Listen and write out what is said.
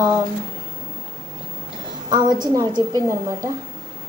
ఆమె వచ్చి నాకు చెప్పింది అనమాట.